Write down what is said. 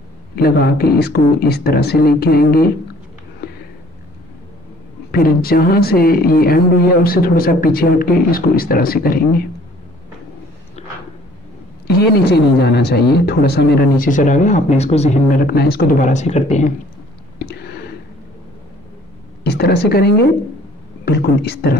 लगा के इसको इस तरह से लेके आएंगे। फिर जहां से ये एंड हुई है उससे थोड़ा सा पीछे हट के इसको इस तरह से करेंगे। ये नीचे नहीं जाना चाहिए, थोड़ा सा मेरा नीचे चला गया, आपने इसको जहन में रखना है। इसको दोबारा से करते हैं, इस तरह से करेंगे, बिल्कुल इस तरह।